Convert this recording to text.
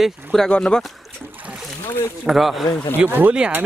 कुरा गर्नुभयो र यो भोलि हामी।